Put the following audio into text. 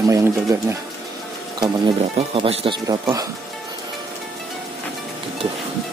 Sama yang jaganya, kamarnya berapa, kapasitas berapa gitu.